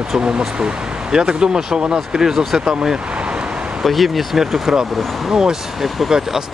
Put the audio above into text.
Цьому мосту. Я так думаю, що вона, скоріш за все, там і погибне смертю храбрих. Ну ось, як то кажуть,